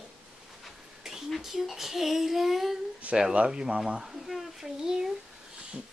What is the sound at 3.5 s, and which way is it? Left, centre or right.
Speech, centre.